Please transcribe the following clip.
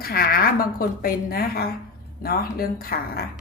ขาบางคนเป็นนะคะเนาะเรื่องขา